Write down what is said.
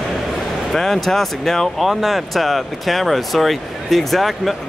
Fantastic. Now on that, the camera, sorry, the exact